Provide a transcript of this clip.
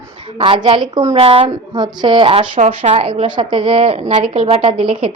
আর জালি কুমড়া হচ্ছে আর শসা, এগুলোর সাথে যে নারিকেল বাটা দিলে খেতে।